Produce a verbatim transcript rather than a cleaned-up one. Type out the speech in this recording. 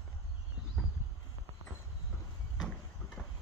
(no speech)